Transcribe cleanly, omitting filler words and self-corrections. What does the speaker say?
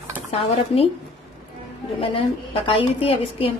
सांवर अपनी जो मैंने पकाई हुई थी, अब इसकी हम।